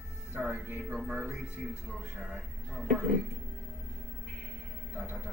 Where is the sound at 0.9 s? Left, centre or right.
Centre.